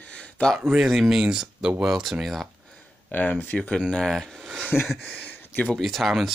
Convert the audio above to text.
That really means the world to me, that. If you can give up your time and